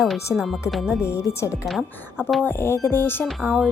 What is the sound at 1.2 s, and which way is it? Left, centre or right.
Speech, left.